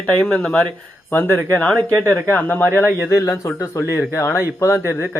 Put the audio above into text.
Time இந்த மாதிரி வந்திருக்கு. நானும் கேட்டு இருக்கேன், அந்த மாதிரியெல்லாம் எது இல்லைன்னு சொல்லிட்டு சொல்லியிருக்கு. ஆனா இப்போதான் தெரியுது.